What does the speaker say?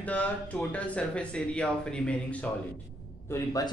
The total surface area of remaining solid. तो बचा।